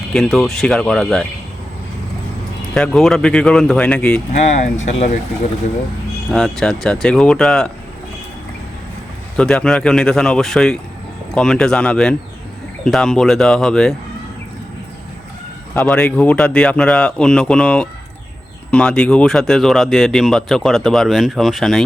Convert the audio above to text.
কিন্তু শিকার করা যায়। হ্যাঁ, ঘুঘুটা বিক্রি করবেন তো ভাই নাকি? হ্যাঁ, ইনশাল্লাহ বিক্রি করে দেবো। আচ্ছা আচ্ছা আচ্ছা, এই ঘুঘুটা যদি আপনারা কেউ নিতে চান অবশ্যই কমেন্টে জানাবেন, দাম বলে দেওয়া হবে। আবার এই ঘুঘুটা দিয়ে আপনারা অন্য কোনো মাদি ঘুঘুর সাথে জোড়া দিয়ে ডিম বাচ্চা করাতে পারবেন, সমস্যা নেই।